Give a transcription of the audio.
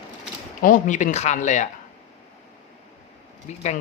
โอ้ มีเป็นคันเลยอะ Big Bang.